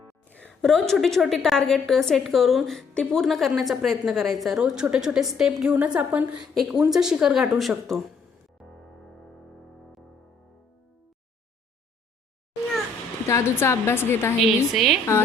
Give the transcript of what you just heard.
रोज छोटी छोटी target set करून ते पूर्ण करण्याचा प्रयत्न करायचा. रोज छोटे छोटे स्टेप घेऊनच आपण एक उंच शिखर गाठू शकतो. दादूचा अभ्यास घेत आहे मी.